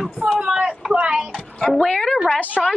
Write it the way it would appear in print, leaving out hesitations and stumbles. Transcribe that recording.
Where do restaurants